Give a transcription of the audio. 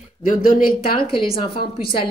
De donner le temps que les enfants puissent aller.